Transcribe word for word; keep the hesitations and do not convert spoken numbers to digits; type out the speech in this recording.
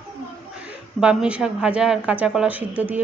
ব্রাহ্মী শাক ভাজা আর কাঁচা কলা সিদ্ধ দিয়ে।